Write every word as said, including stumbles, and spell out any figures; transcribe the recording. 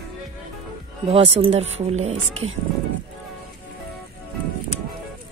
बहुत सुंदर फूल है इसके।